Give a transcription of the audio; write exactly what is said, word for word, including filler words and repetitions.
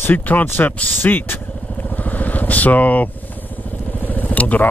Seat Concept seat. So look at